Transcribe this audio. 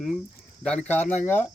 దాని కారణంగా.